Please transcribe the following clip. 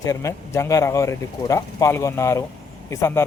Chairman Janga Raghava Reddy కూడా పాల్గొన్నారు. ఈ సందర్భంగా.